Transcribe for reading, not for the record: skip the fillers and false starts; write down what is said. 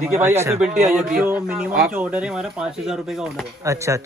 देखिए भाई ऐसी बिल्टी आ जाती है। जो मिनिमम जो ऑर्डर है हमारा 5000 रुपए का ऑर्डर है। अच्छा।